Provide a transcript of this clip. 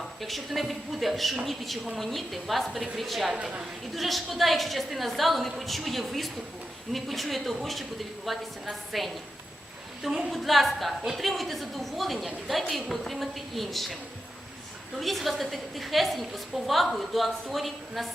Якщо хто-небудь буде шуміти чи гомоніти, вас перекричати. І дуже шкода, якщо частина залу не почує виступу і не почує того, що буде відбуватися на сцені. Тому, будь ласка, отримуйте задоволення і дайте його отримати іншим. Поведіть, будь ласка, тихесенько, з повагою до акторів на